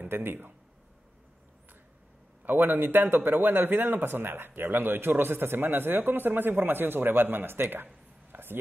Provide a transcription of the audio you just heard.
Entendido. Ah, bueno, ni tanto, pero bueno, al final no pasó nada. Y hablando de churros, esta semana se dio a conocer más información sobre Batman Azteca. Así